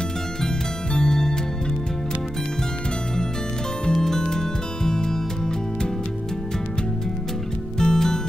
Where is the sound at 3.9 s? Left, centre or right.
Centre.